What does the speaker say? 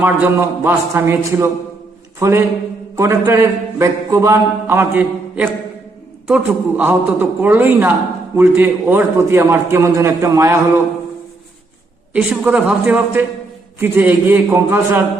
আমার জন্য বাস থামিয়েছিল। ফলে কন্ডাক্টরের বাক্যবাণ আমাকে এতটুকু আহত তো করলোই না, উল্টে ওর প্রতি আমার কেমন যেন একটা মায়া হলো। এইসব কথা ভাবতে ভাবতে কিছু এগিয়ে কঙ্কালসার।